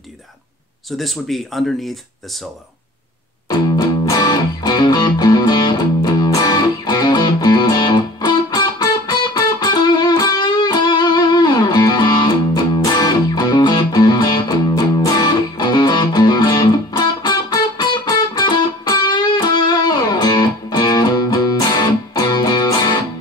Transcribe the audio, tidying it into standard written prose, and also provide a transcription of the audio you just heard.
Do that. So this would be underneath the solo.